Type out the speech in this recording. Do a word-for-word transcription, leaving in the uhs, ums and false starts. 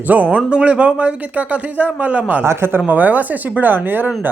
જો ઓન ડુંગળી ભાવમાં આવી ગઈ તો કાકા થઈ જાય માલામાલ. આ ખેતરમાં વાવ્યા છે સીભડા અને એરંડા.